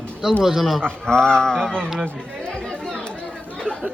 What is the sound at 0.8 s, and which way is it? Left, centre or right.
Speech, centre.